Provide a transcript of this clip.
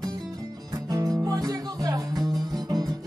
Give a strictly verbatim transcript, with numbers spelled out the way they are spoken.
Mooi jiggeltje.